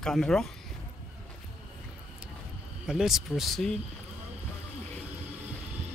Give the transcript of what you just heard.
Camera. But let's proceed.